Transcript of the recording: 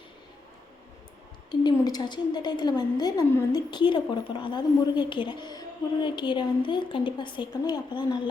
கிண்டி முடிச்சாச்சு. இந்த டயத்தில் வந்து நம்ம வந்து கீரை போட போகிறோம். அதாவது முருங்கைக்கீரை. முருங்கைக்கீரை வந்து கண்டிப்பாக சேர்க்கணும். அப்போ தான் நல்லா.